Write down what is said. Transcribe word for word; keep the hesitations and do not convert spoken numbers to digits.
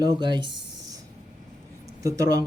Hello guys. Tuturuan.